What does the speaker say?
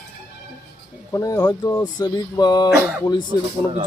ওখানে হয়তো সিভিক বা পুলিশের কোনো কিছু।